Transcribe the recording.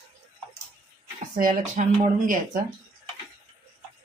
असं याला छान मळून घ्यायचं.